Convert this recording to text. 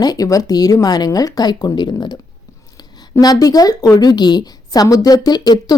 ഇവർ തീരുമാനങ്ങൾ കൈക്കൊണ്ടിരുന്നത്. നദികൾ ഒഴുകി സമുദ്രത്തിൽ.